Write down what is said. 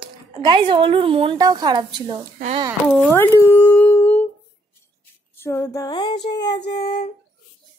Guys, অলুর মনটাও খারাপ ছিল। হ্যাঁ। অলু সৌদা এসে গেছে।